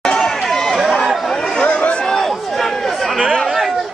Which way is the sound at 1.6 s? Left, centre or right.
Left.